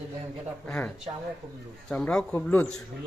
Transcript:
হ্যাঁ, চামড়াও খুব লুজ।